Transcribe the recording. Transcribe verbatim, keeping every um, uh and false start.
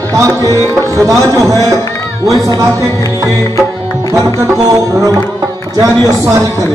ताकि खुदा जो है वो इस इलाके के लिए बरकत को जारी और सारी करे।